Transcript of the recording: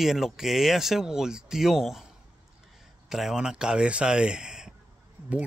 Y en lo que ella se volteó, traía una cabeza de burro.